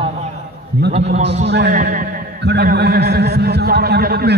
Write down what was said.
लक्ष्मण सोरेन खड़े हुए हैं संचालक के रूप में।